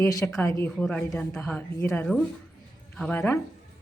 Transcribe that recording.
ದೇಶಕ್ಕಾಗಿ ಹೋರಾಡಿದಂತಹ ವೀರರು ಅವರ.